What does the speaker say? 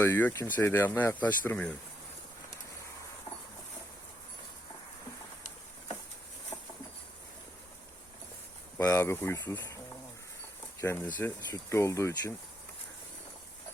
Yiyor. Kimseyi de yanına yaklaştırmıyor. Bayağı bir huysuz. Kendisi sütlü olduğu için.